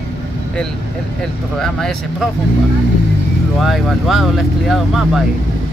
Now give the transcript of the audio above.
El programa ese Profum, lo ha evaluado, lo ha estudiado más, va.